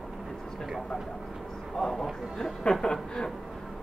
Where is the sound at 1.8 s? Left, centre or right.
Centre.